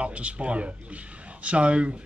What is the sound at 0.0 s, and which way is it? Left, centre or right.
Speech, right.